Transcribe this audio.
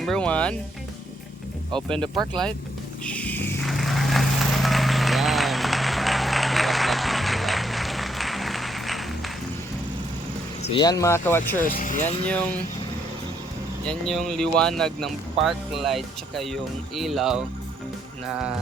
Number 1, open the park light. Yan. I-off natin yung light. So yan mga ka-watchers, yan yung liwanag ng park light tsaka yung ilaw na.